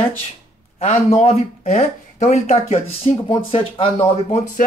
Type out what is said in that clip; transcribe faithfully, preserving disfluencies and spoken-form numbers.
A nove, é? Então ele tá aqui, ó, de cinco ponto sete a nove ponto sete.